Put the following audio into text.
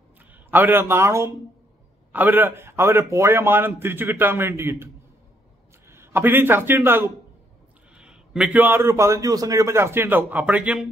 അവരുടെ നാണവും അവരുടെ പോയ മാനം തിരിച്ചു കിട്ടാൻ വേണ്ടിയിട്ട്. അപ്പം ഇനിയും ചർച്ചയുണ്ടാകും. മിക്കവാറും ഒരു 15 ദിവസം കഴിയുമ്പോൾ ചർച്ചയുണ്ടാവും. അപ്പോഴേക്കും